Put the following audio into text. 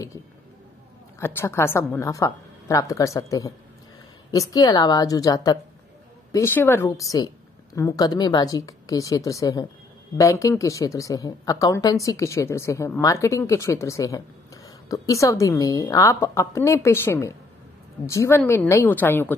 अच्छा खासा मुनाफा प्राप्त कर सकते हैं। इसके अलावा जो जातक पेशेवर रूप से मुकदमेबाजी के क्षेत्र से हैं, बैंकिंग के क्षेत्र से हैं, अकाउंटेंसी के क्षेत्र से हैं, मार्केटिंग के क्षेत्र से हैं, तो इस अवधि में आप अपने पेशे में जीवन में नई ऊंचाइयों को।